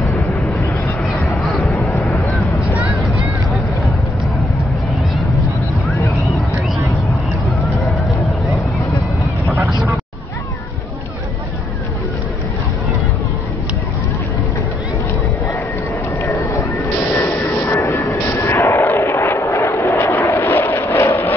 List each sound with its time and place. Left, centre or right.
1.2 s a sound: centre
1.8 s vehicle: centre
9.5 s vehicle: right
16.2 s clip-clop: left
17.4 s vehicle: left
20.4 s a sound: left